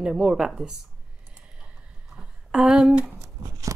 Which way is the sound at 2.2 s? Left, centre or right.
Centre.